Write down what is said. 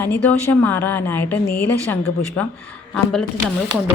ശനിദോഷം മാറാനായിട്ട് നീല ശംഖുപുഷ്പം അമ്പലത്തിൽ നമ്മൾ കൊണ്ടു.